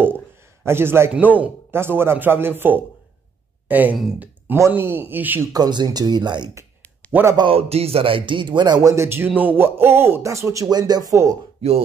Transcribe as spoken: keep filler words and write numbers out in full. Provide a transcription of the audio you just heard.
And she's like, no, that's not what I'm traveling for. And money issue comes into it, like, what about this that I did when I went there? Do you know what? Oh, that's what you went there for. Your